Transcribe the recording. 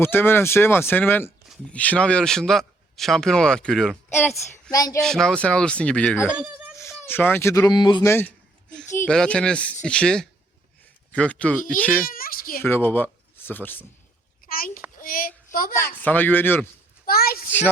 Muhtemelen Süleyman, seni ben şınav yarışında şampiyon olarak görüyorum. Evet. Bence öyle. Şınavı sen alırsın gibi geliyor. Şu anki durumumuz ne? 2, Berat Enes 2, Göktuğ 2, Süle Baba 0'sın. Kanki, baba. Sana güveniyorum. Bye.